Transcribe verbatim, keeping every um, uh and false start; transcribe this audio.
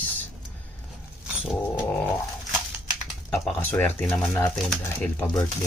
So, napakaswerte naman natin dahil pa-birthday.